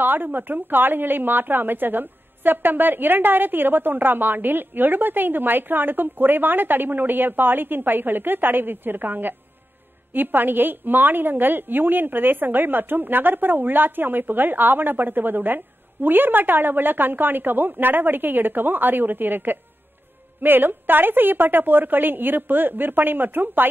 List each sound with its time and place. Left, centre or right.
0.0 s a woman's voice: right